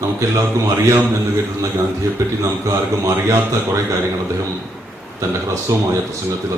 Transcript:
നമുക്കെല്ലാവർക്കും അറിയാം എന്ന് കരുതുന്ന ഗാന്ധിയെപ്പറ്റി നമുക്ക് ആർക്കും അറിയാത്ത കുറേ കാര്യങ്ങൾ അദ്ദേഹം തന്റെ ഹ്രസ്വമായ പ്രസംഗത്തിൽ.